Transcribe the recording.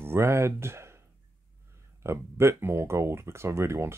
Red, a bit more gold because I really wanted